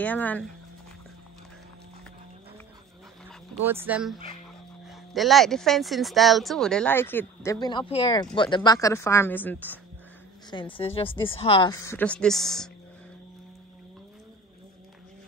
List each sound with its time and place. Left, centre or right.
0.0 s speech: centre
3.6 s a woman's voice: centre
10.5 s a woman's voice: centre